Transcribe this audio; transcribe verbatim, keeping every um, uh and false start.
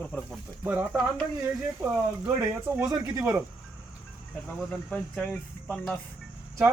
फरक पडतोय. बरं, आता अंदाजे हे जे अं, गड आहे याचं वजन किती बरं? त्याचं वजन पंचेचाळीस पन्नास.